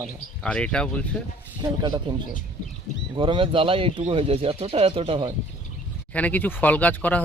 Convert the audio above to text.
আর এটা বলছে ক্যালকাটা থমসন। গরমের জ্বালায় এইটুকু হয়ে যাচ্ছে, এতটা এতটা হয়। এখানে কিছু ফল গাছ করা।